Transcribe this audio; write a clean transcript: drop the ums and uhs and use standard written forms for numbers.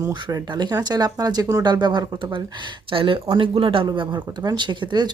মুসুরের ডাল। এখানে চাইলে আপনারা যে কোনো ডাল ব্যবহার করতে পারেন, চাইলে অনেকগুলো ডালও ব্যবহার করতে পারেন। সেক্ষেত্রে।